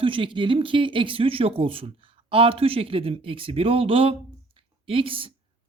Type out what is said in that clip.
3 ekleyelim ki eksi 3 yok olsun. Artı 3 ekledim, eksi 1 oldu. X.